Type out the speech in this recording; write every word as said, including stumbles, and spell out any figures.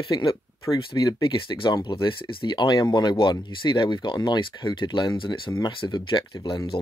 I think that proves to be the biggest example of this is the I M one oh one. You see there we've got a nice coated lens and it's a massive objective lens on.